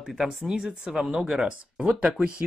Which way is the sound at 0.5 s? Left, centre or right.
Centre.